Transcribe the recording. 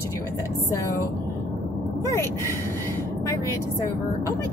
To do with it. So, all right, my rant is over. Oh my